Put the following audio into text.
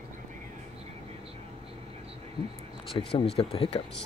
Looks like somebody's got the hiccups.